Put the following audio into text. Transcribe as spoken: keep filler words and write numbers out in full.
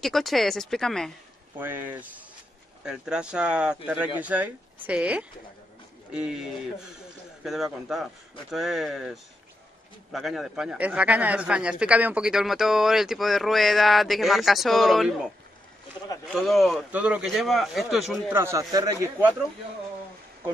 ¿Qué coche es? Explícame. Pues el Transalp T R X seis. Sí. Y ¿qué te voy a contar? Esto es la caña de España. Es la caña de España. Explícame un poquito el motor, el tipo de rueda, de qué marca son. Es todo lo mismo. Todo, todo lo que lleva, esto es un Transalp T R X cuatro.